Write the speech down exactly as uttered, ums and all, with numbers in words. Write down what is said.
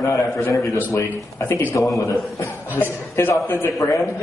Not after his interview this week. I think he's going with it. His, his authentic brand.